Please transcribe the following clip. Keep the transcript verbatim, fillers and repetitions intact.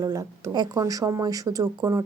লাগতো। এখন সময় সুযোগ কোনো।